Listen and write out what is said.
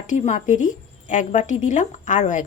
বাটির মাপেরই এক বাটি দিলাম, আরও এক।